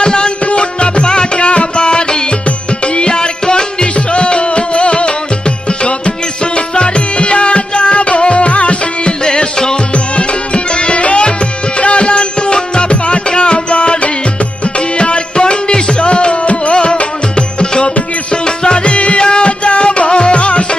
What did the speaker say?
দালান কোঠা পাকা বাড়ি ইয়ার কন্ডিশন, সব কিছু সারিয়া যাব আসিলে সময়। দালান কোঠা পাকা বাড়ি ইয়ার কন্ডিশন, সব কিছু সারিয়া যাব।